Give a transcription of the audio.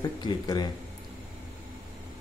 पे क्लिक करें।